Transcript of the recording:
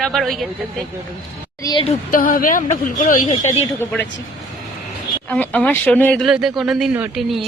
আবার ওই গেটটাতে দিয়ে ঢুকতে হবে, আমরা ভুল করে ওই গেটটা দিয়ে ঢুকে পড়েছি। আমার সোনু এগুলোতে কোনোদিন ওঠেনি।